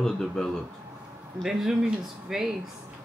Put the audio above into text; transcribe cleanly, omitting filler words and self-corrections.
Developed. They showed me his face.